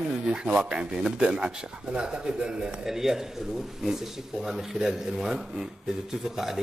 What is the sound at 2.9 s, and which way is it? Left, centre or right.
Speech, centre.